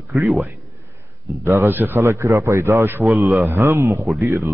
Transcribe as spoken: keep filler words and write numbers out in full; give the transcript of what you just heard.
کړي وای. دغسې خلک را پیدا شول هم، خو ډیر.